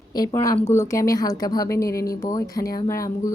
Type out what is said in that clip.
এরপর আমগুলোকে আমি হালকাভাবে নেড়ে নিব। এখানে আমার আমগুলো